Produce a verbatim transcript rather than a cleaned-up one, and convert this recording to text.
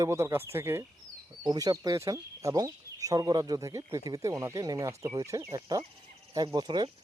দেবতার কাছ থেকে অভিশাপ পেয়েছেন এবং স্বর্গরাজ্য থেকে পৃথিবীতে ওনাকে নেমে আসতে হয়েছে একটা এক বছরের।